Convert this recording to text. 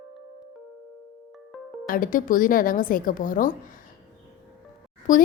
அடுத்து புதினா தாங்க சேர்க்க போகிறோம்.